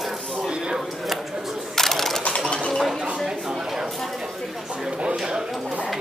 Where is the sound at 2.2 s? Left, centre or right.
Left.